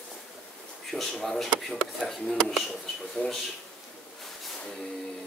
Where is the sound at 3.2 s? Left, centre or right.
Left.